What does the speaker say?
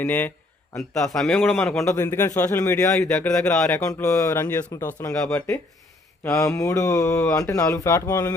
అంత సమయం కూడా మనకు ఉండదు. ఎందుకంటే సోషల్ మీడియా ఈ దగ్గర దగ్గర 6 అకౌంట్లు రన్ చేసుకుంటూ వస్తున్నాం కాబట్టి 3 అంటే 4 ప్లాట్ఫామ్ల.